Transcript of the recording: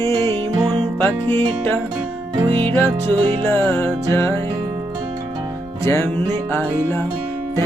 এই মন পাখিটা উইরা চইলা যায়, যেমনে আইলাম।